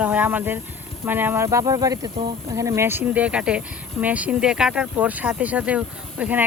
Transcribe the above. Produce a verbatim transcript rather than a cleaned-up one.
হয়। আমাদের মানে আমার বাবার বাড়িতে তো ওখানে মেশিন দিয়ে কাটে, মেশিন দিয়ে কাটার পর সাথে সাথে ওইখানে।